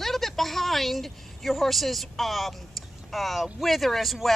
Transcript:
Little bit behind your horse's wither as well.